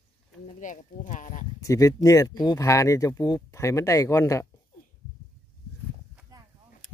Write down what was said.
มันแรกกับปูผาละ สิไปเนี่ยปูผานี่จะปูให้มันได้ก่อนเถอะ